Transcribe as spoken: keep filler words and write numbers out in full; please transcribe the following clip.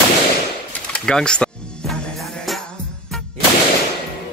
Gangsta.